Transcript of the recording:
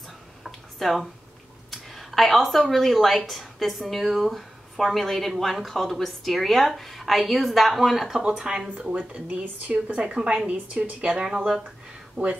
So I also really liked this new formulated one called Wisteria. I used that one a couple times with these two because I combined these two together in a look with